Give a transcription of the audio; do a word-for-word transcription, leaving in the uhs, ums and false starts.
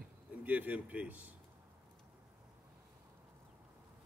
And give him peace.